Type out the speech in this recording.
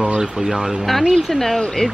Sorry for y'all that want. I need to know if